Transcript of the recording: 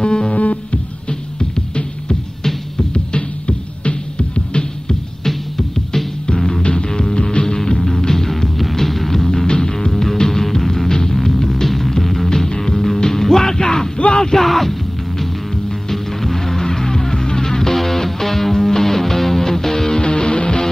Walka! Walka!